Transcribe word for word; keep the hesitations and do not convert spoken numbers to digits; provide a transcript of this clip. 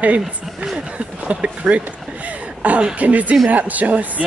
What a group. Um, can you zoom out and show us?